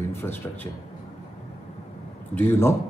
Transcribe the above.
infrastructure? Do you know?